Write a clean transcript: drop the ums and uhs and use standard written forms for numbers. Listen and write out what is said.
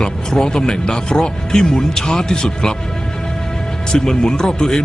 ลับครองตำแหน่งดาวเคราะห์ที่หมุนช้าที่สุดครับ ซึ่งมันหมุนรอบตัวเอง